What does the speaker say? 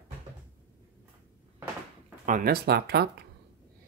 On this laptop,